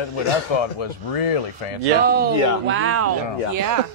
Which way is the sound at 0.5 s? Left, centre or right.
Left.